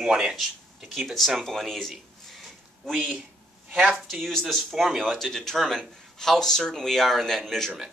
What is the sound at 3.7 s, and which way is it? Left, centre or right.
Speech, right.